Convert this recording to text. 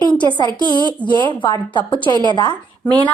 పట్టించేసరికి ఏ వాడు తప్పు చేయలేదా? మీనా?